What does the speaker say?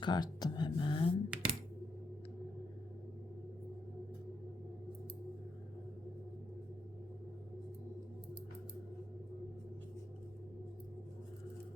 Çıkarttım hemen.